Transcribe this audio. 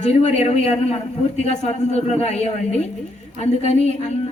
జనవరి 26న మనం పూర్తిగా స్వాతంత్రులుగా అయ్యామండి. అందుకని.